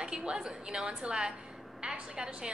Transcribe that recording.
Like he wasn't, you know, until I actually got a chance.